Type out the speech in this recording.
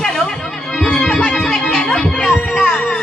গেল, বুঝতে পারছি না কেন ফিরে আসে না।